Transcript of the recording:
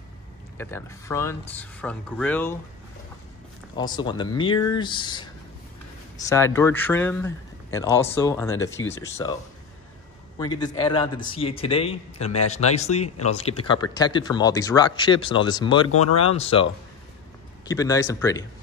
Got that on the front, front grille, also on the mirrors, side door trim, and also on the diffuser. So we're gonna get this added onto the C8 today. Gonna match nicely, and also keep the car protected from all these rock chips and all this mud going around. So keep it nice and pretty.